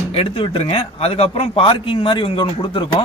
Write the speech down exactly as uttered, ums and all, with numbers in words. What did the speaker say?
எடுத்து விட்டுருங்க. அதுக்கப்புறம் பார்க்கிங் மாதிரி இங்க ஒன்று கொடுத்துருக்கோம்.